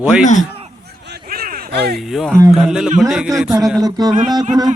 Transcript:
White. ஐயோ, கல்லில் பட்டு எகிரிடுச்சுங்க. தடங்களுக்கு விழாக்குழு.